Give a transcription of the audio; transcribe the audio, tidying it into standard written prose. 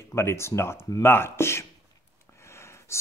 but it's not much.